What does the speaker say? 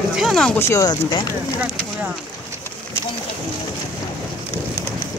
태어난 곳이었는데. 고향.